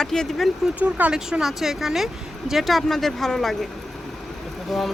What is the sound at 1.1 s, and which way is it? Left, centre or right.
Speech, centre.